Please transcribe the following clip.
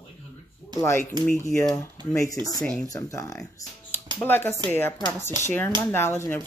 like media makes it seem sometimes. But like I said, I promise to share my knowledge and every